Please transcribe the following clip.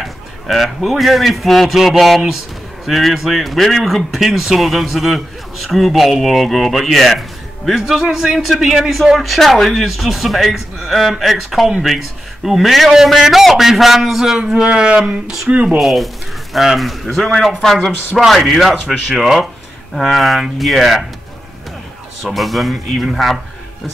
Will we get any photo bombs? Seriously? Maybe we could pin some of them to the Screwball logo, but yeah. This doesn't seem to be any sort of challenge, it's just some ex-convicts who may or may not be fans of Screwball. They're certainly not fans of Spidey, that's for sure. And yeah, some of them even have the